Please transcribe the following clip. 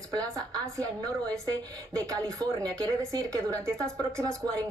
Desplaza hacia el noroeste de California. Quiere decir que durante estas próximas 40